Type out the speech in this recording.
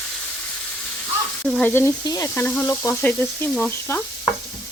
ভাইজে নিছি, এখানে হলো কষাইতেছি মশলা।